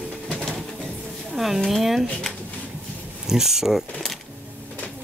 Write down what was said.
Oh man. You suck.